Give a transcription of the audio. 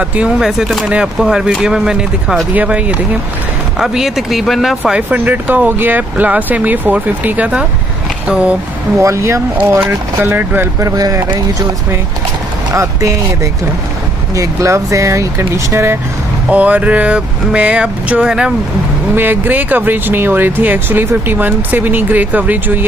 आती हूँ। वैसे तो मैंने आपको हर वीडियो में मैंने दिखा दिया भाई। ये देखें, अब ये तकरीबन ना 500 का हो गया है, लास्ट टाइम ये 450 का था। तो वॉल्यूम और कलर डेवलपर वगैरह ये जो इसमें आते हैं, ये देख लें, ये ग्लव्स हैं, ये कंडीशनर है। और मैं अब जो है ना, मैं ग्रे कवरेज नहीं हो रही थी एक्चुअली, 51 से भी नहीं ग्रे कवरेज हुई।